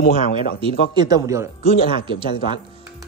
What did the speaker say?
Mua hàng của em Đặng Tín có yên tâm một điều này, cứ nhận hàng kiểm tra thanh toán.